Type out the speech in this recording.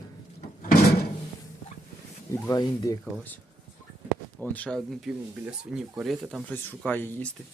І два індика ось. Вон ще один півник біля свині в корита, там щось шукає їсти.